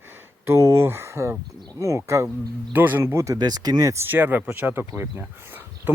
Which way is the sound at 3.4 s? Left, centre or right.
Right.